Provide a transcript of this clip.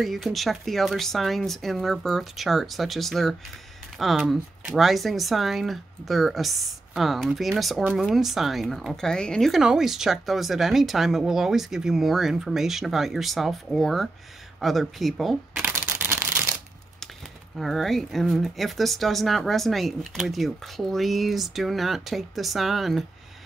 You can check the other signs in their birth chart, such as their rising sign, their Venus or moon sign, okay? And you can always check those at any time. It will always give you more information about yourself or other people. All right, and if this does not resonate with you, please do not take this on.